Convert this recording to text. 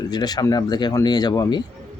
যেটা সামনে আপনাদেরকে এখন নিয়ে যাব আমি।